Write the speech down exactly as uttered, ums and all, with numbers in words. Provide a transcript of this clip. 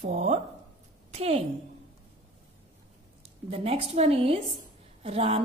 For thing. The next one is Rana.